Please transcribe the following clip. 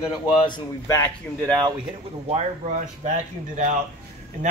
Than it was, and we vacuumed it out. We hit it with a wire brush, vacuumed it out, and now